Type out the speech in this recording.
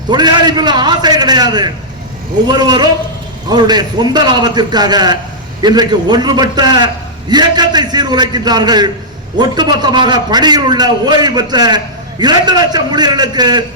தொழிலாளி மேல ஆசை கிடையாது. ஒவ்வொருவரும் அவருடைய சொந்த லாபத்திற்காக இன்றைக்கு ஒன்றுபட்ட இயக்கத்தை சீர்குலைக்கின்றார்கள். ஒட்டுமொத்தமாக பணியில் உள்ள ஓய்வு பெற்ற 2 லட்சம் ஊழியர்களுக்கு.